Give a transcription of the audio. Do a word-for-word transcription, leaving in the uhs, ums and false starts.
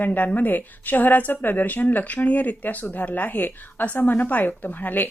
मापदंडांमध्ये शहराचं प्रदर्शन लक्षणीयरित्या सुधारलं आहे, असं मनपा आयुक्त म्हणाले.